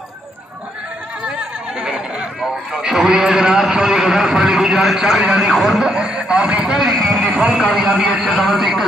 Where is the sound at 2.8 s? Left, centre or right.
Centre.